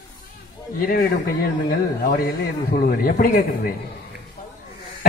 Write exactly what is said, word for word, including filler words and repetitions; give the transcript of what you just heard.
இறைவனிடம் கையேந்துங்கள், அவர் இல்லை என்று சொல்லுவார். எப்படி கேட்கறது?